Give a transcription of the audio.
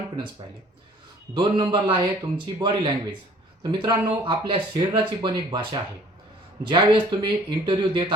Confidence पाहिजे. दोन नंबरला आहे तुमची बॉडी लँग्वेज. तर मित्रांनो, आपल्या शरीराची पण एक भाषा आहे. ज्यावेळेस तुम्ही इंटरव्ह्यू देत